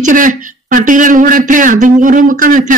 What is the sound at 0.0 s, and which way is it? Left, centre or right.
Speech, right.